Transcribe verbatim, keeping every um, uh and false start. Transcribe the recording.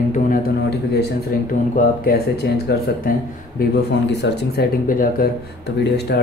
Ringtone है तो notifications ringtone को आप कैसे चेंज कर सकते हैं वीवो फ़ोन की सर्चिंग सेटिंग पे जाकर। तो वीडियो स्टार्ट।